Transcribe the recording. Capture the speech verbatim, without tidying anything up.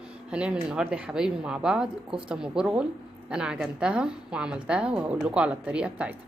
هنعمل النهارده يا حبايبي مع بعض كفته ام برغل. أنا عجنتها وعملتها وهقول لكم على الطريقة بتاعتها.